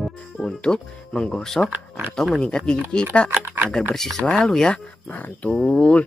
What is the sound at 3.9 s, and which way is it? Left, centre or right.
Speech, centre.